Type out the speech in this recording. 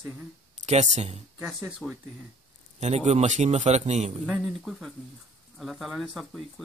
हैं, कैसे हैं, कैसे सोचते हैं, यानी कोई मशीन में फ़र्क नहीं है? नहीं, कोई फ़र्क नहीं है। अल्लाह ताला ने सबको इक्वल।